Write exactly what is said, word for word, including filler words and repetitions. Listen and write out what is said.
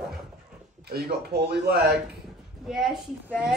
Have you got poorly leg? Yeah, she fell.